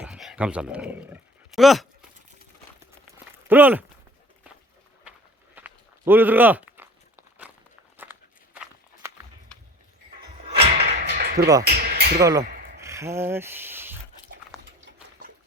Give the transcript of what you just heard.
감사합니다. 들어가! 들어가! 노래 들어가! 들어가. 들어가, 얼른. 아씨.